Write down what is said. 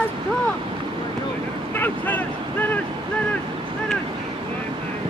Top!